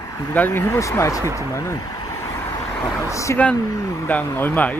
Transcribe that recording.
나중에 해보시면 아시겠지만은 시간당 얼마.